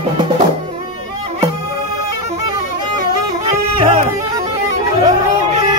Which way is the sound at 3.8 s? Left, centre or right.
Right.